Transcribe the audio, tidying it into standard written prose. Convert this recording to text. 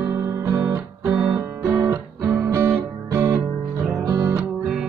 Yang ku.